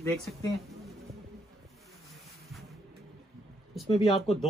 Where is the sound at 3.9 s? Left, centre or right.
Centre.